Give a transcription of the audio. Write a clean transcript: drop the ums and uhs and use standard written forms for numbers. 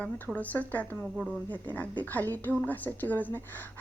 मी थोडंसंच त्यात बुडवून घेते आणि अगदी खाली ठेवून घासायची गरज नाही.